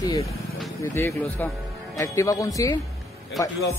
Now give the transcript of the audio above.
ये देख लो उसका। एक्टिवा कौन सी है?